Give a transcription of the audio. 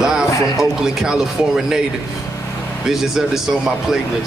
Live from Oakland, California native. Visions of this on my playlist.